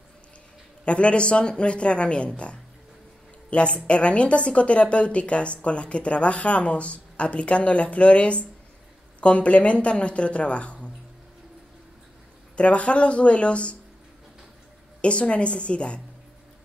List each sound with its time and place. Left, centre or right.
0.8 s a woman's voice: left
12.5 s speech: left
15.0 s speech: left